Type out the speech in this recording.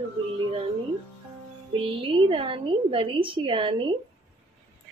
बिल्ली रानी, बिल्ली रानी बड़ी शियानी।